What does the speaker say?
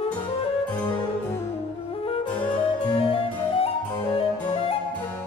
(no speech)